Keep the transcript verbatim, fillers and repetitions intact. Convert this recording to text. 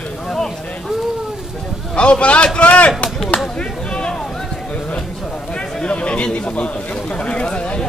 ¡Vamos para adentro, eh!